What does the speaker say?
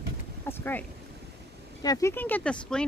That's great. Yeah, if you can get the spleen